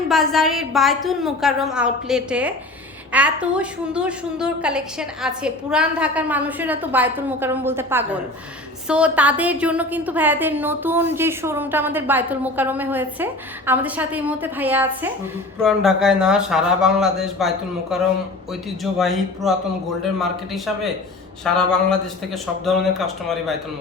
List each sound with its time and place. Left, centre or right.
0.1 s a woman's voice: centre
18.8 s a woman's voice: centre